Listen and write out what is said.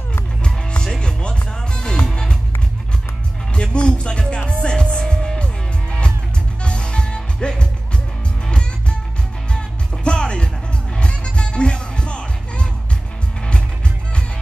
Shake it one time for me. It moves like it's got sense. Yeah. It's a party tonight. We having a party.